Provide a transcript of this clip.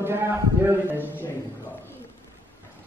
انرژی change.